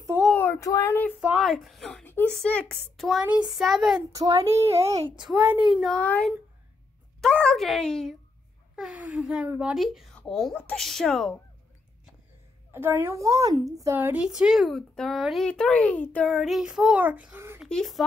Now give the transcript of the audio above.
4, 25, 26, 27, 28, 29, 30. Everybody, on with the show. 31, 32, 33, 34, 35.